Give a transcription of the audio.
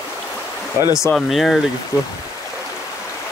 Olha só a merda que ficou.